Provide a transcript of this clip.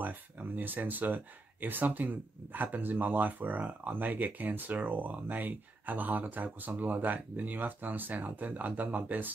Life. I mean, in a sense, so if something happens in my life where I may get cancer or I may have a heart attack or something like that, then you have to understand I've done my best.